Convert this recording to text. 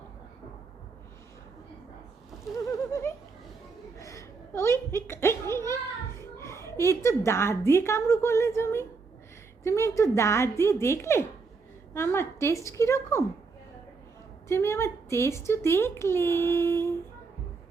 ওই এই তো দাঁত দিয়ে কামড়ু করলে তুমি। তুমি একটু দাঁত দিয়ে দেখলে আমার টেস্ট কীরকম, তুমি আমার টেস্ট দেখলে।